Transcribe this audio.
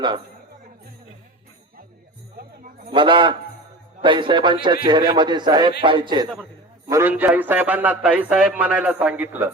मला ताईसाहेबांच्या चेहऱ्यामध्ये साहेब पाहिजेत, म्हणून ताईसाहेबांना ताईसाहेब म्हणायला सांगितलं.